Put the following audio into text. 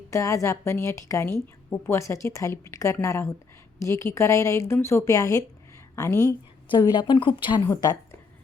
तर आज आपण या ठिकाणी उपवासाचे थालीपीठ करणार आहोत, जे की करायला एकदम सोपे आहेत आणि चवीला पण खूप छान होतात.